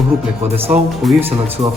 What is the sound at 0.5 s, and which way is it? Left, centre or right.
Speech, centre.